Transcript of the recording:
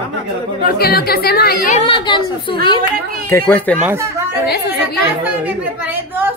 Porque lo que hacemos ahí es más subir. Que cueste más. Por eso subir. Me preparé dos.